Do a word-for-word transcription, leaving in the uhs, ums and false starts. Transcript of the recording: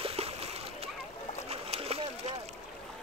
Gel.